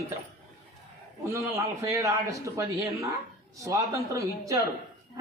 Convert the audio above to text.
1947 August 15న స్వాతంత్రం ఇచ్చారు.